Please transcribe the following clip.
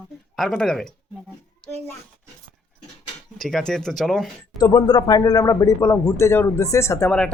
আর কোথায় যাবে? ঠিক আছে, তো চলো। তো বন্ধুরা, ফাইনালি আমরা বেরিয়ে পড়লাম ঘুরতে যাওয়ার উদ্দেশ্যে। সাথে আমার একটা